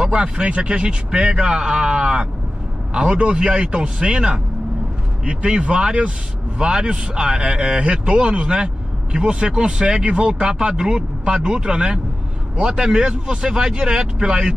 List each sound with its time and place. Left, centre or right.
0.0 s a man's voice: right